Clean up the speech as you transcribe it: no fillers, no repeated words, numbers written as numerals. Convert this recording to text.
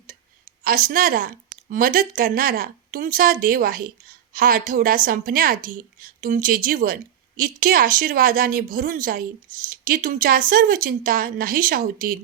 असणारा, मदत करणारा तुमचा देव आहे. हा आठवडा संपण्याआधी तुमचे जीवन इतके आशीर्वादाने भरून जाईल की तुमच्या सर्व चिंता नाहीशा होतील.